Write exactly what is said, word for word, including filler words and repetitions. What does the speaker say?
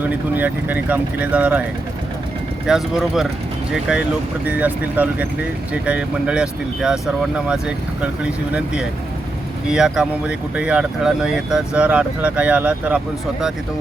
वर्गणीतून या ठिकाणी काम केले जाणार आहे. त्याचबरोबर जे काही लोकप्रतिनिधी असतील तालुक्यातले, जे काही मंडळी असतील, त्या सर्वांना माझे एक कळकळीची विनंती आहे की या कामामध्ये कुठेही अडथळा न येता, जर अडथळा काही आला तर आपण स्वतः तिथं.